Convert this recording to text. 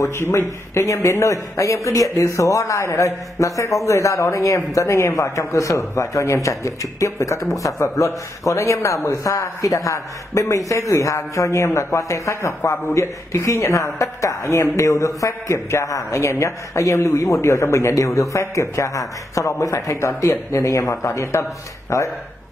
Hồ Chí Minh. Thì anh em đến nơi, anh em cứ điện đến số hotline này đây là sẽ có người ra đón anh em, dẫn anh em vào trong cơ sở và cho anh em trải nghiệm trực tiếp với các cái bộ sản phẩm luôn. Còn anh em nào mở xa khi đặt hàng, bên mình sẽ gửi hàng cho anh em là qua xe khách hoặc qua bưu điện. Thì khi nhận hàng tất cả anh em đều được phép kiểm tra hàng anh em nhé. Anh em lưu ý một điều cho mình là đều được phép kiểm tra hàng, sau đó mới phải thanh toán tiền, nên anh em hoàn toàn yên tâm. Đấy.